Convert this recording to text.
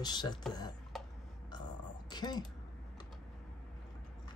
Set that. Okay.